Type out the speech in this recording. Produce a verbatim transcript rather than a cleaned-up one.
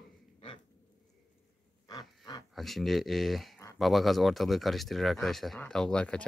Bak şimdi e, baba kaz ortalığı karıştırır arkadaşlar. Tavuklar kaçar.